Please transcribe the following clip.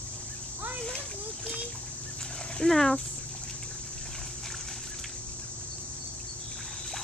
Mommy, where's Lukey? In the house.